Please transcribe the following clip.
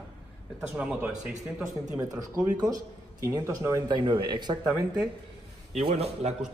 Esta es una moto de 600 centímetros cúbicos, 599 exactamente. Y bueno, la